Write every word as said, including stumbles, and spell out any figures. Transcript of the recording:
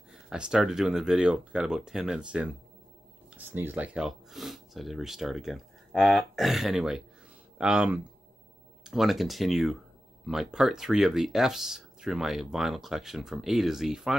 I started doing the video, got about ten minutes in, sneezed like hell, so I did restart again. Uh, anyway, um, I want to continue my part three of the F's through my vinyl collection from A to Z.